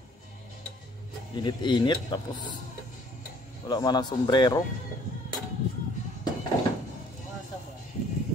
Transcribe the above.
Init-init tapos wala man ang sombrero.